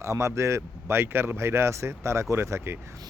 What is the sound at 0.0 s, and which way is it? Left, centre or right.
A man's voice, right.